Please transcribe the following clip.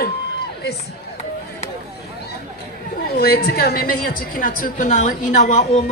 Yes. Oh, e tika me mihi atu ki ngā tūpuna i ngā wā o.